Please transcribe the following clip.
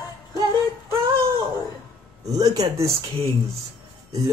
Let it roll. Look at this kings.